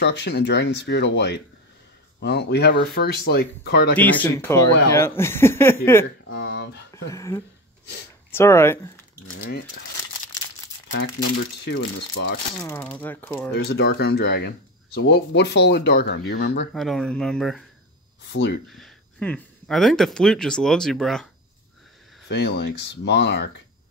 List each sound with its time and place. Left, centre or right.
0.0 s speech: left
3.9 s speech: centre
6.4 s a sound: left
7.1 s speech: centre
11.6 s speech: left
12.9 s speech: centre
13.5 s speech: left
16.7 s speech: centre
18.3 s speech: left
18.7 s speech: centre
22.3 s speech: left